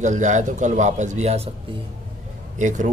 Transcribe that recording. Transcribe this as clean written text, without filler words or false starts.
निकल जाए तो कल वापस भी आ सकती है। एक।